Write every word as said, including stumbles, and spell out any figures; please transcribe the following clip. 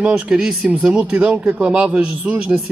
Irmãos caríssimos, a multidão que aclamava Jesus na